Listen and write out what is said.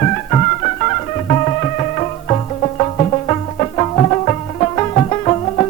(no speech)